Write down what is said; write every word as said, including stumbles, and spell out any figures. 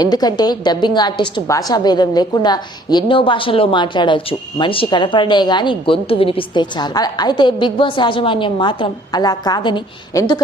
ఎందుకంటే dubbing artist భాషా భేదం లేకుండా ఎన్నో భాషల్లో మాట్లాడవచ్చు. మనిషి కనపడే గాని గొంతు వినిపిస్తే చాలు. అయితే బిగ్ బాస్ యాజమాన్యం మాత్రం అలా కాదని, ఎందుకంటే.